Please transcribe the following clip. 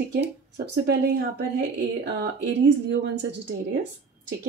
ठीक है, सबसे पहले यहाँ पर है Aries, Leo and Sagittarius, ठीक है।